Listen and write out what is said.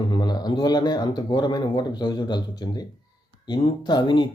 మన అందువల్లనే అంత ఘోరమైన ఓటమి చవిచూడాల్సి వచ్చింది. ఇంత అవినీతి.